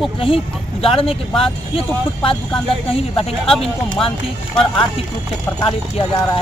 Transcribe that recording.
कहीं उजाड़ने के बाद ये तो फुटपाथ दुकानदार कहीं भी बैठेंगे। अब इनको मानसिक और आर्थिक रूप से प्रताड़ित किया जा रहा है।